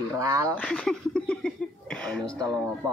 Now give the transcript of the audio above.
Viral. Ini telung apa?